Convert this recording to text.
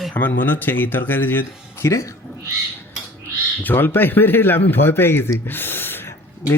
আমার মনে হচ্ছে এই তরকারি যদি কিরে জলপাই বেরিয়ে আমি ভয় পেয়ে গেছি। এই।